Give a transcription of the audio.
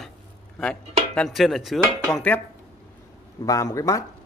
Đấy, ngăn trên là chứa khoang tép và một cái bát.